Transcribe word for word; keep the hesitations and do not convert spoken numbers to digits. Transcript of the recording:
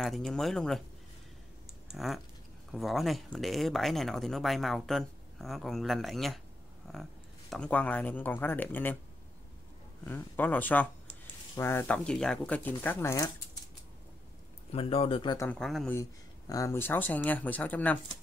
Thì như mới luôn rồi. Đó. Vỏ này mình để bãi này nọ thì nó bay màu trên. Đó, còn lành lặn nha. Đó. Tổng quan lại này cũng còn khá là đẹp nha anh em. Ừ, có lò xo. Và tổng chiều dài của cây kìm cắt này á, mình đo được là tầm khoảng là mười, à, mười sáu xăng ti mét nha, mười sáu chấm năm.